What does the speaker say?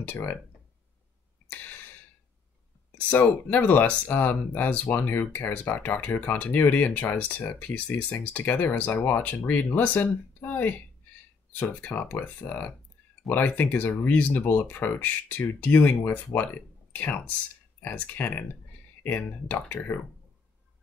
To it. So, nevertheless, as one who cares about Doctor Who continuity and tries to piece these things together as I watch and read and listen, I sort of come up with what I think is a reasonable approach to dealing with what counts as canon in Doctor Who.